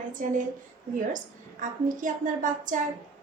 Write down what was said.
My channel. Viewers, আপনি কি আপনার বাচ্চার